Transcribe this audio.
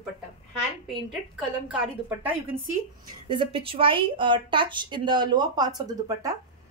Dupatta, hand painted kalamkari dupatta. You can see there's a pichwai touch in the lower parts of the dupatta.